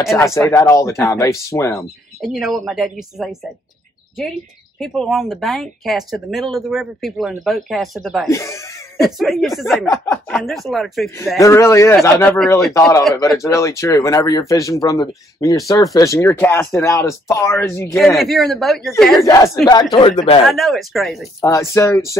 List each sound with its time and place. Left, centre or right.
0.0 s speech: centre
2.2 s speech: centre
8.3 s laughter: centre
9.0 s speech: centre
9.8 s speech: centre
10.3 s speech: centre
11.3 s speech: centre
19.2 s speech: centre
20.4 s speech: centre
21.4 s speech: centre